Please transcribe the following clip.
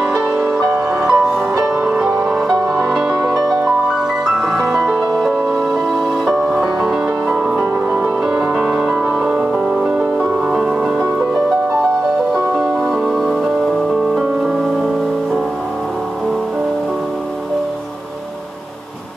(no speech)